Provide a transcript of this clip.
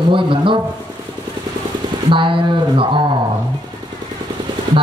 មួយមនុស្សដែលល្អ។